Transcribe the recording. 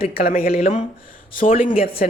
ஞாயிற்றுக்கிழமைகளிலும் Sholinghur.